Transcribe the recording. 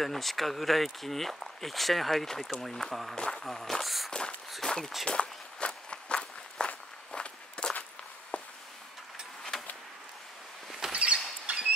西神楽駅に駅舎に入りたいと思います。すり込み中。